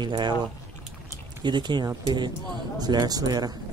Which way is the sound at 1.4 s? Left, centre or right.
Right.